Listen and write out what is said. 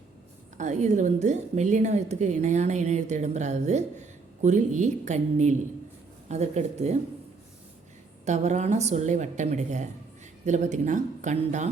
இதில் வந்து மெல்லின எழுத்துக்கு இணையான இணை எழுத்து இடம்பெறாதது குறில் ஈ கண்ணில். அதற்கடுத்து தவறான சொல்லை வட்டமிடுக. இதில் பார்த்திங்கன்னா கண்டான்.